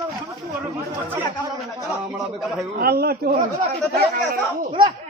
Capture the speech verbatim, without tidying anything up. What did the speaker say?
আল্লাহ।